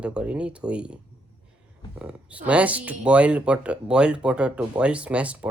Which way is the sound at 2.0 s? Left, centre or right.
Centre.